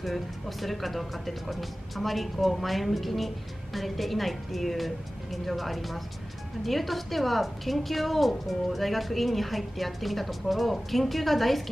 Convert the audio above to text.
をするかどうかっていうところにあまり前向きになれていないっていう現状があります。理由としては、研究を大学院に入ってやってみたところ、研究が大好き。